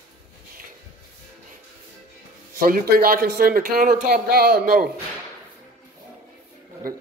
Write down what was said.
So you think I can send the countertop guy or no?